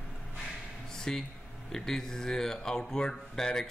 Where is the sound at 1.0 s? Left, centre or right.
Centre.